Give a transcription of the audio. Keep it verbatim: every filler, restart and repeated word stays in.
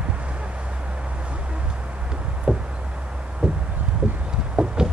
Okay.